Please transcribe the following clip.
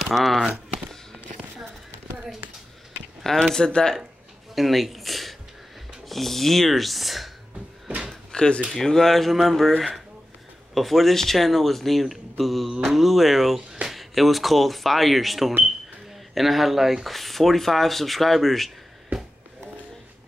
Time. I haven't said that in like years. Because if you guys remember, before this channel was named Blue Arrow, it was called Firestorm. And I had like 45 subscribers.